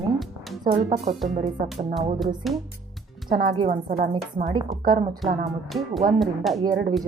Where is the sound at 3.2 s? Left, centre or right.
Right.